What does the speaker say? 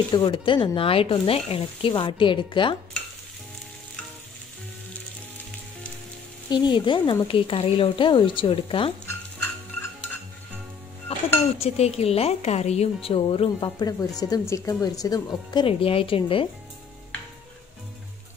ഇട്ട് കൊടുത്ത് നന്നായിട്ടൊന്ന് ഇളക്കി വാട്ടിയെടുക്കുക. ഇനി ഇത് നമുക്ക് ഈ കറിയിലോട്ട് ഒഴിച്ചു കൊടുക്കാം. അപ്പോൾ ഇതാ ഉച്ചത്തേക്കുള്ള കറിയും ചോറും പപ്പടം പൊരിച്ചതും ചിക്കൻ പൊരിച്ചതും ഒക്കെ റെഡിയായിട്ടുണ്ട്.